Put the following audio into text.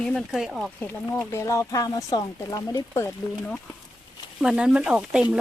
นี้มันเคยออกเห็ดละโงกเดี๋ยวเราพามาส่อง แต่เราไม่ได้เปิดดูเนาะ วันนั้นมันออกเต็ม